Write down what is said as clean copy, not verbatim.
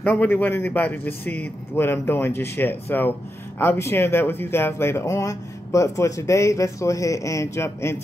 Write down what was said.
Don't really want anybody to see what I'm doing just yet. So I'll be sharing that with you guys later on. But for today, let's go ahead and jump into